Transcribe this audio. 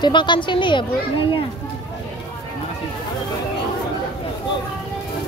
Dimakan sini ya, Bu? Iya, ya.